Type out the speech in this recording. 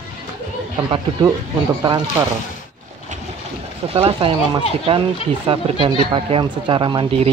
Tempat duduk untuk transfer. Setelah saya memastikan bisa berganti pakaian secara mandiri.